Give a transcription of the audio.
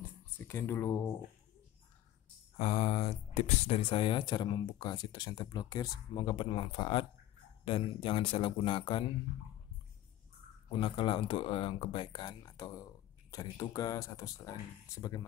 Sekian dulu tips dari saya cara membuka situs yang terblokir. Semoga bermanfaat dan jangan disalahgunakan. Gunakanlah untuk kebaikan atau cari tugas atau selain sebagainya.